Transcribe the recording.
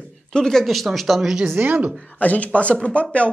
Tudo que a questão está nos dizendo, a gente passa para o papel.